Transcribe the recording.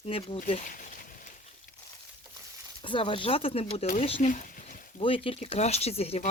Не буде заваджати, не буде лишнім, буде тільки краще зігрівати.